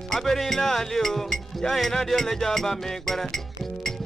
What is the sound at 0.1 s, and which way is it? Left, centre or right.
Music, centre.